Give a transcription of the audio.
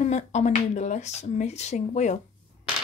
Ominous missing wheel.